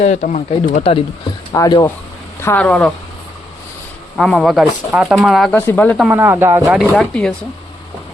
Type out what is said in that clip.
તમને કહી દઉં, બતાવી દીધું. આ જો થાર વાળો આમાં વગાડીશ. આ તમારા આગળથી ભલે તમને આ ગાડી લાગતી હશે.